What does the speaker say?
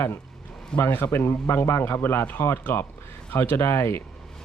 บังให้เขาเป็นบ้างๆครับ เวลาทอดกรอบเขาจะได้